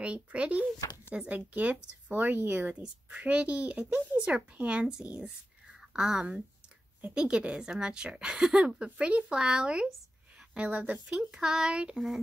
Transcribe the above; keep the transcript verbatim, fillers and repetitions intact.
Very pretty. It says a gift for you. These pretty, I think these are pansies. Um, I think it is. I'm not sure. But pretty flowers. I love the pink card. And then